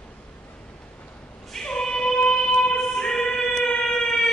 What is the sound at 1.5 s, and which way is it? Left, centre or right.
Music, centre.